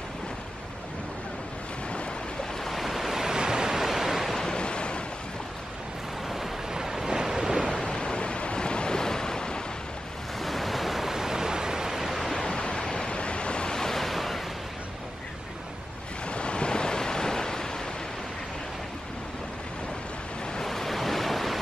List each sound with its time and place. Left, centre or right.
2.7 s waves: centre
3.3 s waves: right
3.8 s waves: centre
4.6 s waves: left
6.2 s waves: centre
7.7 s waves: left
10.4 s waves: centre
12.0 s waves: centre
12.3 s waves: left
13.7 s waves: centre
16.3 s waves: left; by 17.6 s centre
20.6 s waves: centre